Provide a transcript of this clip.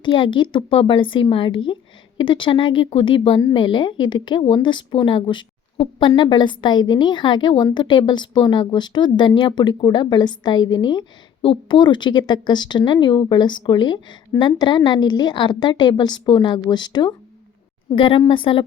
ರೀತಿಯಾಗಿ ತುಪ್ಪ ಬಳಸಿ ಮಾಡಿ. ಇದು ಚೆನ್ನಾಗಿ ಕುದಿ ಬಂದ ಮೇಲೆ ಇದಕ್ಕೆ 1 ಸ್ಪೂನ್ ಆಗುವಷ್ಟು ಉಪ್ಪನ್ನು ಬಳಸ್ತಾ ಇದ್ದೀನಿ. ಹಾಗೆ 1 ಟೇಬಲ್ ಸ್ಪೂನ್ ಆಗುವಷ್ಟು ಧನಿಯಾ ಪುಡಿ ಕೂಡ ಬಳಸ್ತಾ ಇದ್ದೀನಿ. ಉಪ್ಪು ರುಚಿಗೆ ತಕ್ಕಷ್ಟನ್ನು ನೀವು ಬಳಸ್ಕೊಳ್ಳಿ. ನಂತರ ನಾನಿಲ್ಲಿ ಅರ್ಧ ಟೇಬಲ್ ಸ್ಪೂನ್ ಆಗುವಷ್ಟು ಗರಂ ಮಸಾಲ.